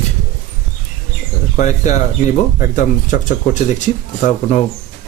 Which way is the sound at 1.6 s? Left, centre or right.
Left.